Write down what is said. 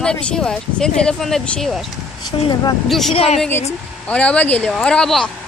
Bir şey var. Senin telefonda bir şey var. Şimdi bak. Bir daha Dur, şu kamyon yapıyorum. Geçsin. Araba geliyor. Araba.